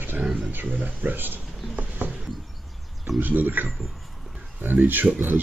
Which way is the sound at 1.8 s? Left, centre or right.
Right.